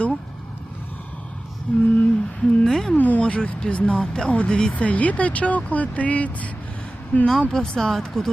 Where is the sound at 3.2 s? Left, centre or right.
Left.